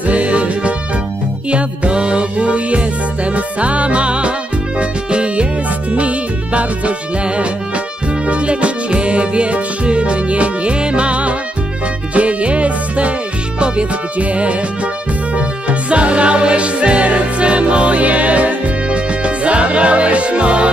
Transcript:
Ja w domu jestem sama i jest mi bardzo źle, lecz ciebie przy mnie nie ma. Gdzie jesteś, powiedz gdzie? Zabrałeś serce moje, zabrałeś moje.